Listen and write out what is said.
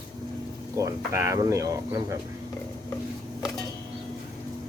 ก่อนตามันนี่ออกนะครับ